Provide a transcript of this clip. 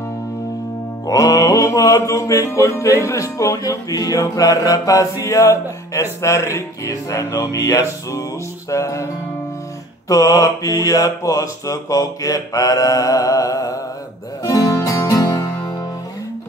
Com um modo bem cortês responde o peão pra rapaziada: esta riqueza não me assusta, top e aposto qualquer parada.